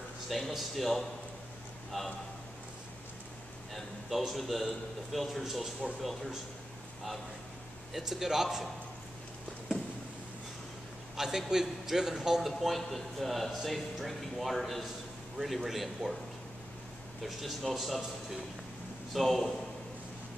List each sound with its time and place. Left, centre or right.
0.3 s a man's voice: centre
4.1 s a man's voice: centre
7.9 s speech: centre
11.1 s a man's voice: centre
17.2 s a man's voice: centre
19.1 s a man's voice: centre